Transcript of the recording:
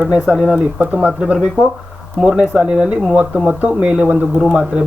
ಎರಡನೇ ಸಾಲಿನಲ್ಲಿ 20 ಮಾತ್ರೆ ಬರಬೇಕು, ಮೂರನೇ ಸಾಲಿನಲ್ಲಿ 30 ಮತ್ತು ಮೇಲೆ ಒಂದು ಗುರು ಮಾತ್ರೆ.